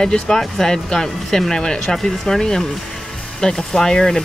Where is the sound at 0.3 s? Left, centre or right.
Centre.